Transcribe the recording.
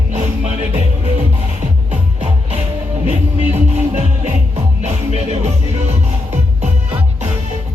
ನಮ್ಮನೆ ದೇವರು, ನಿಮ್ಮಿಂದಲೇ ನಮ್ಮೆದೆ ಉಸಿರು.